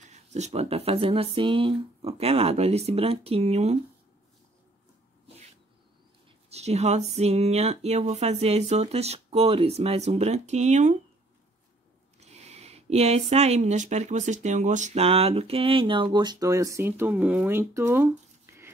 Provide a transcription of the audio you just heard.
Vocês podem estar fazendo assim, qualquer lado. Olha esse branquinho. Este rosinha. E eu vou fazer as outras cores. Mais um branquinho. E é isso aí, meninas. Espero que vocês tenham gostado. Quem não gostou, eu sinto muito.